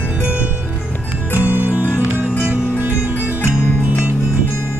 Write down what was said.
(no speech)